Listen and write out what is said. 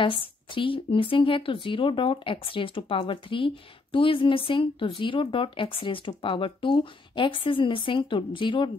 Plus 3 missing है तो 0 dot x raise to power 3, 2 is missing तो 0 dot x raise to power 2, x is missing तो 0।